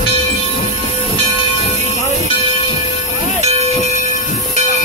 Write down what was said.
(no speech)